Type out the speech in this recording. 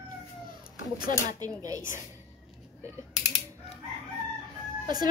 Buksan natin, guys. Kasi